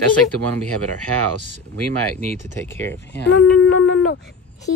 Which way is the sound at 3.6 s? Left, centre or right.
Left.